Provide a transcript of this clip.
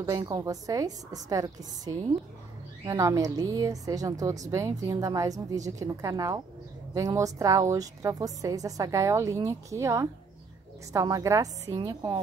Bem com vocês? Espero que sim. Meu nome é Lia, sejam todos bem-vindos a mais um vídeo aqui no canal. Venho mostrar hoje para vocês essa gaiolinha aqui, ó, que está uma gracinha com